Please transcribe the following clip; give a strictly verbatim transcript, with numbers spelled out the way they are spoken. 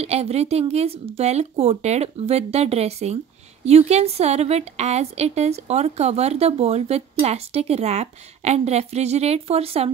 Everything is well coated with the dressing. You can serve it as it is or cover the bowl with plastic wrap and refrigerate for some.